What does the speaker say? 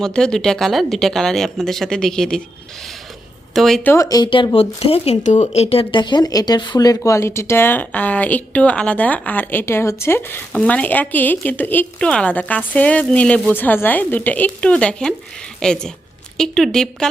মধ্যেও দুইটা কালারই আপনাদের সাথে দেখিয়ে দিই। তো এই তো এইটার মধ্যে কিন্তু এটার দেখেন, এটার ফুলের কোয়ালিটিটা একটু আলাদা, আর এটা হচ্ছে মানে একই কিন্তু একটু আলাদা, কাছে নিলে বোঝা যায়। দুটো একটু দেখেন, এই যে একটু ডিপ কালার।